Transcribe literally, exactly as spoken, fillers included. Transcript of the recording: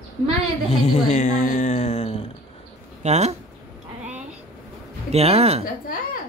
माया देखाइदियो। कहाँ? त्यहाँ।